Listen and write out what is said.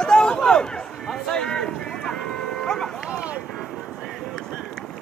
დაუწყო!